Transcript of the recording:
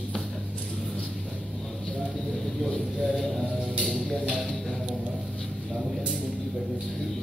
Sekarang kita tunjuk ujian mati dalam koma. Pertama kali uji pada.